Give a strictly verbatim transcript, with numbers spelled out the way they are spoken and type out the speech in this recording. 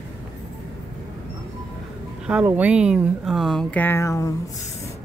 Halloween um, gowns.